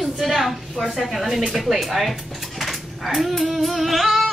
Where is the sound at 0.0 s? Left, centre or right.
Centre.